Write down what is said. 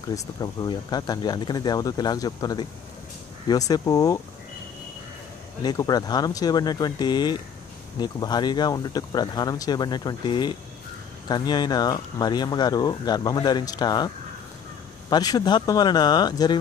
క్రీస్తు ప్రభువు యొక్క తండ్రి. అందుకని దేవదూత ఇలాగ చెప్తున్నది, యోసేపు నీకు ప్రదానం చేయబడినటువంటి, నీకు భారీగా ఉండుటకు ప్రదానం చేయబడినటువంటి కన్య అయిన మరియమ్మ గారు గర్భము ధరించుట పరిశుద్ధాత్మ వలన.